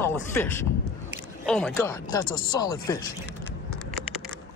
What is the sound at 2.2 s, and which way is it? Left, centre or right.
Speech, left.